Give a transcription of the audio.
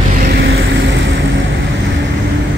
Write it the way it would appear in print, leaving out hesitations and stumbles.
(no speech)